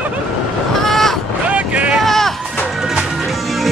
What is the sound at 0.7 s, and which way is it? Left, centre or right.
Crow, centre.